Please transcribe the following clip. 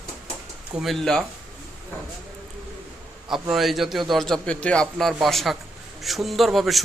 কুমিল্লা। আপনারা এই জাতীয় দরজা পেতে আপনার বাসা সুন্দরভাবে।